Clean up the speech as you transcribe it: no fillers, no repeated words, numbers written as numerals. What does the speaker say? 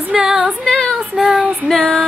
No, no, no, no.